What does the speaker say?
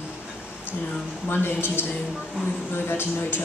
You know, Monday and Tuesday, we really got to know each other.